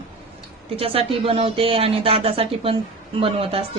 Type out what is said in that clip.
तिच्यासाठी बनवते आणि दादासाठी पण बनवत असते.